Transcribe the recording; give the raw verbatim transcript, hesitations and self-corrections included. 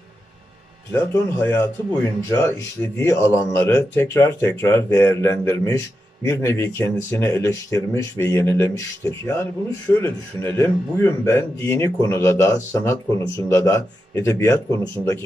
Platon hayatı boyunca işlediği alanları tekrar tekrar değerlendirmiş, bir nevi kendisini eleştirmiş ve yenilemiştir. Yani bunu şöyle düşünelim. Bugün ben dini konuda da, sanat konusunda da, edebiyat konusundaki